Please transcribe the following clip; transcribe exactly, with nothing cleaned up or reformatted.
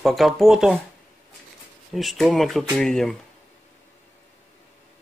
По капоту. И что мы тут видим?